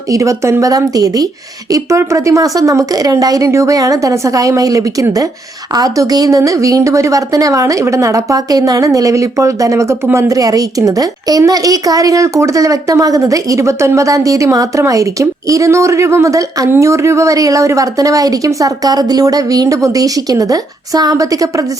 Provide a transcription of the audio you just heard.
29-ാം തീയതി. ഇപ്പോൾ പ്രതിമാസം നമുക്ക് 2000 രൂപയാണ് ധനസഹായമായി ലഭിക്കുന്നത്. ആ തുകയിൽ നിന്ന് വീണ്ടും ഒരു വർധനവാണ് ഇവിടെ നടപ്പാക്കുക എന്നാണ് നിലവിലിപ്പോൾ ധനവകുപ്പ് മന്ത്രി അറിയിക്കുന്നത്. എന്നാൽ ഈ കാര്യങ്ങൾ കൂടുതൽ വ്യക്തമാകുന്നത് 29-ാം തീയതി മാത്രമായിരിക്കും. 200 രൂപ മുതൽ 500 രൂപ വരെയുള്ള ഒരു വർധനവായിരിക്കും സർക്കാർ ഇതിലൂടെ വീണ്ടും ഉദ്ദേശിക്കുന്നത്. സാമ്പത്തിക